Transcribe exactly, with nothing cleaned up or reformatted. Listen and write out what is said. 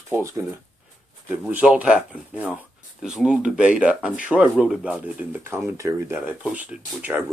Paul's going to, the result happened. Now, there's a little debate. I, I'm sure I wrote about it in the commentary that I posted, which I wrote.